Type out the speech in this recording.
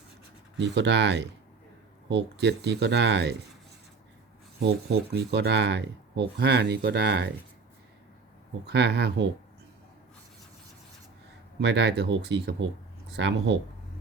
นี่ก็ได้ 67นี้ก็ได้ 66นี้ก็ได้65นี้ก็ได้ 65 56ไม่ได้แต่64กับ6 36